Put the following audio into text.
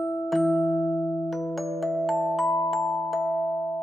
(no speech)